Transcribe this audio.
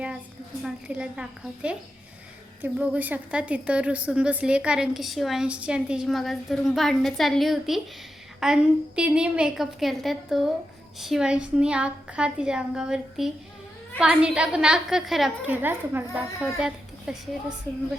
आज मी तुम्हाला तिला दाखवते. ती बघू शकता, तिथं रुसून बसली आहे, कारण की शिवांशची आणि तिची मगाच धरून भांडणं चालली होती आणि तिने मेकअप केला, तो शिवांशनी अख्खा तिच्या अंगावरती पाणी टाकून अख्खा खराब केला. तुम्हाला दाखवते आता ती कशी रुसून बसली.